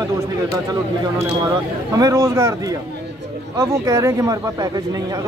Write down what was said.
दोष नहीं देता, चलो ठीक है, उन्होंने हमें रोज़गार दिया। अब वो कह रहे हैं कि हमारे पास पैकेज नहीं है। अगर।